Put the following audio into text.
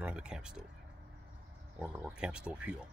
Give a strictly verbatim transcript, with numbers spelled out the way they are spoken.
Don't have a camp stove or, or camp stove fuel.